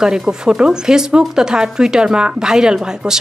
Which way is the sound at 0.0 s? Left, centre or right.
Centre.